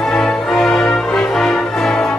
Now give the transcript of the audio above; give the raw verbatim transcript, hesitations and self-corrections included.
(no speech)